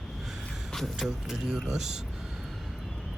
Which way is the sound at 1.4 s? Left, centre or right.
Centre.